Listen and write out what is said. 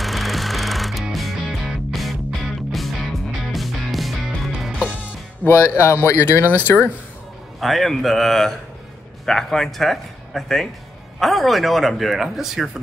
What you're doing on this tour? I am the backline tech, I think. I don't really know what I'm doing. I'm just here for